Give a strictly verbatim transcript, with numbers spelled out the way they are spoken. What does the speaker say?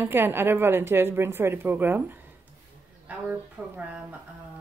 Can other volunteers bring for the program? Our program. Uh,